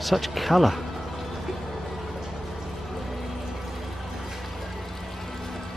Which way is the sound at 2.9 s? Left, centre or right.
Centre.